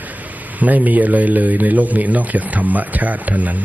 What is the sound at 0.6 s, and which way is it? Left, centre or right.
Speech, right.